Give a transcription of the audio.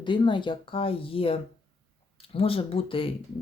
Людина, яка є, може бути.